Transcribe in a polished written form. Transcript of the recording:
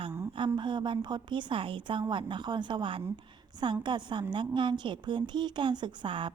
อำเภอบรรพตพิสัย จังหวัดนครสวรรค์ สังกัดสำนักงานเขตพื้นที่การศึกษา